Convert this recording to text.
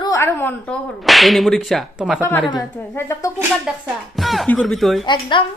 আৰু মনটো সৰু। এই নেমু ৰিক্সা তই মাথাত মাৰি দিম। তো কুকাত দেখছা। কি করবি তুই? একদম।